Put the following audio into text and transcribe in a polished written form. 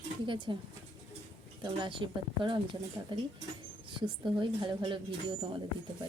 ঠিক আছে? তোমরা আশীর্বাদ করো আমি যেন তাড়াতাড়ি সুস্থ হই, ভালো ভালো ভিডিও তোমাদের দিতে পারি।